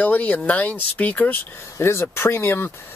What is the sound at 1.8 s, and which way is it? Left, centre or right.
Speech, left.